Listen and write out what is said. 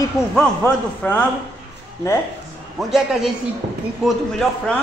Com o Vanvan do frango, né? Onde é que a gente encontra o melhor frango?